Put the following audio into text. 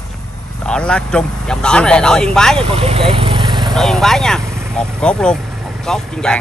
Đỏ lá trung. Dòng đỏ này đỏ Yên Bái nha cô chú anh chị. Đỏ Yên Bái nha. Một cốt luôn. Một cốt chân dài.